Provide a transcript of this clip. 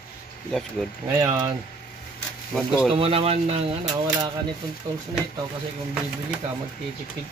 That's good. Ngayon, kung gusto mo naman ng ano, wala ka nitong tools na ito kasi kung bibili ka, magtitipid.